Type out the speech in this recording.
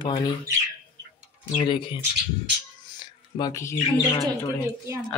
पानी वो देखें, बाकी ये भी हमारे थोड़े।